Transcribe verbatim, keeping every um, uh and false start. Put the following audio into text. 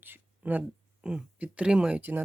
Над- ну, підтримають і.